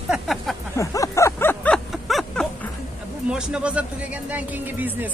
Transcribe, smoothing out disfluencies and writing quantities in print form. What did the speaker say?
Bu mashina bozor tugagandan keyingi biznes.